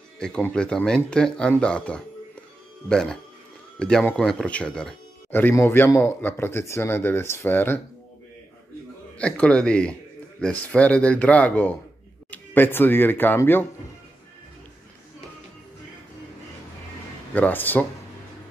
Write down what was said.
È completamente andata. Bene, vediamo come procedere. Rimuoviamo la protezione delle sfere. Eccole lì, le sfere del drago. Pezzo di ricambio. Grasso.